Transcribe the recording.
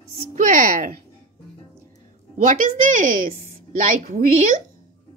Square. What is this? Like wheel?